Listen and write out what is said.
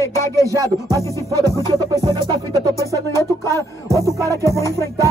Gaguejado, mas que se foda, porque eu tô pensando nessa fita, tô pensando em outro cara que eu vou enfrentar.